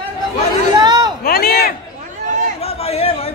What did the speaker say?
One here.